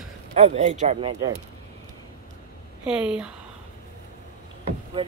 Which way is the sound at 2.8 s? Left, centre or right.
Centre.